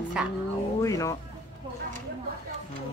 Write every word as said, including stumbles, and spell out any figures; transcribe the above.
สาว อุ้ยเนาะ